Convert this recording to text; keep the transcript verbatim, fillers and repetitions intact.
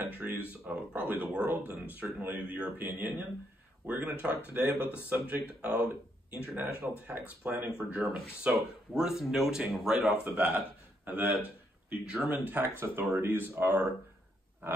Countries of probably the world and certainly the European Union. We're going to talk today about the subject of international tax planning for Germans. So, worth noting right off the bat that the German tax authorities are